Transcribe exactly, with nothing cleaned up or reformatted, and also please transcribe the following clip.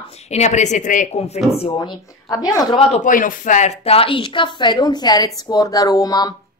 E ne ha prese tre confezioni. Abbiamo trovato poi in offerta il caffè Don Jerez Cuor d'Aroma.